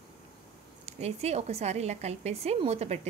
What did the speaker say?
వేసి ఒకసారి ఇలా కలిపేసి మూత పెట్టి.